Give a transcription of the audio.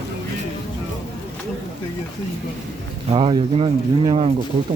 아, 여기는 유명한 그 골동.